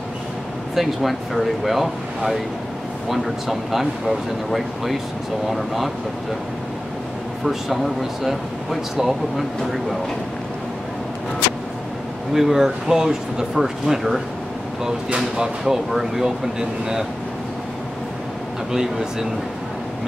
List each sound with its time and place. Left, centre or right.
0.7 s speech: centre
7.4 s speech: centre
12.4 s speech: centre
18.7 s speech: centre